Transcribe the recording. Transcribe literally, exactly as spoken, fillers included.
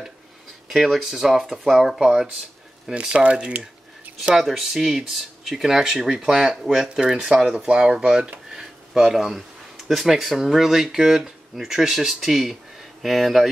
Calyx is off the flower pods, and inside you inside their seeds that you can actually replant with. They're inside of the flower bud. But um, this makes some really good nutritious tea, and uh,